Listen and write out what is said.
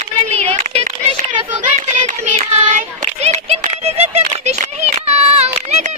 നിറ ഉശകുന്ന ശറഫുകൾ ഉലകമിലായി. ശരിക്കും.